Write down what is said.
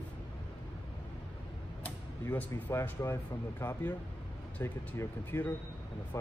The USB flash drive from the copier, take it to your computer, and the